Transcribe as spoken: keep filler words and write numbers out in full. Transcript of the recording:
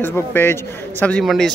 Facebook page सब्जी मंडी।